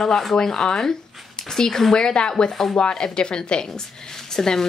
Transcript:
A lot going on. So you can wear that with a lot of different things. So then